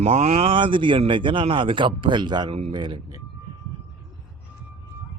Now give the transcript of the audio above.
மாதிரி நினைச்சேன், ஆனால் அது கப்பல் தான் உண்மையிலுமே.